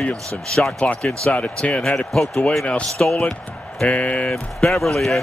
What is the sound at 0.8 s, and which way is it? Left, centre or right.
Speech, centre.